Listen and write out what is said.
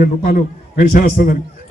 రూపాయలు పెన్షన్ వస్తుందని.